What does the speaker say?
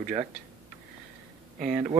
Project. And what